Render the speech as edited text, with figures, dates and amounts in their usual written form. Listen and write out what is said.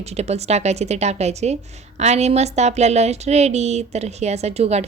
Vegetables टाकायचे ते टाकायचे आणि मस्त आपला लंच रेडी. तर हे असा जुगाड.